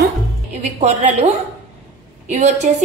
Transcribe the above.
ఇవి కొర్రలు. ఇవి వచ్చేసి.